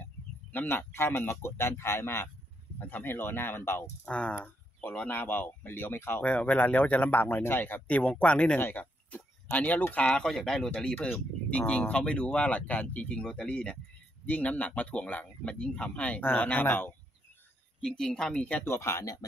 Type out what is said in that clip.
น้ำหนักถ้ามันมากดด้านท้ายมาก มันทำให้ล้อหน้ามันเบา พอล้อหน้าเบา มันเลี้ยวไม่เข้า เวลาเลี้ยวจะลำบากหน่อยนึง ใช่ครับ ตีวงกว้างนิดนึง ใช่ครับ อันนี้ลูกค้าเขาอยากได้โรตารี่เพิ่ม จริง ๆเขาไม่รู้ว่าหลักการจริงๆโรตารี่เนี่ย ยิ่งน้ำหนักมาถ่วงหลัง มันยิ่งทำให้ล้อหน้าเบา จริง ๆ ถ้ามีแค่ตัวผานเนี่ย